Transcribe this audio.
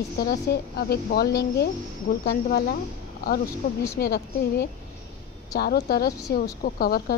इस तरह से अब एक बॉल लेंगे गुलकंद वाला और उसको बीच में रखते हुए चारों तरफ से उसको कवर कर।